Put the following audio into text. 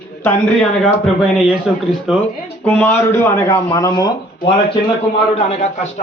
తండ్రి అనగా ప్రభు అయిన యేసుక్రీస్తు, కుమారుడు అనగా మనము, వాళ్ళ చిన్న కుమారుడు అనగా కష్ట.